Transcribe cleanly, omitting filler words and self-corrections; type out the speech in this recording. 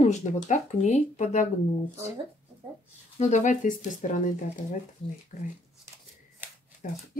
Нужно вот так к ней подогнуть. Ну, давай ты с той стороны, да, давай твой играй. Так, и